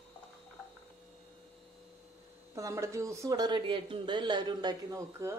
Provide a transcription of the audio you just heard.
അപ്പോൾ നമ്മുടെ ജ്യൂസ് ഇവിടെ റെഡി ആയിട്ടുണ്ട്. എല്ലാവരും ഉണ്ടാക്കി നോക്കുക.